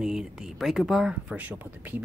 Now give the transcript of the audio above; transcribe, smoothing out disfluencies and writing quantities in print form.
Need the breaker bar. First you'll put the PB.